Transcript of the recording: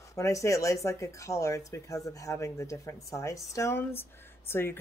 When I say it lays like a color, it's because of having the different size stones. So you